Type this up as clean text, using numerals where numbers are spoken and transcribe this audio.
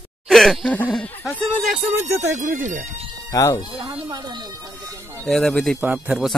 हंसी मजाक समझ जाता है गुरुजी। हाँ। ए दे बिदी पाप थरबो।